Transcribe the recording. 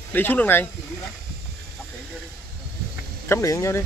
Đi xuống đường này. Cắm điện vô đi.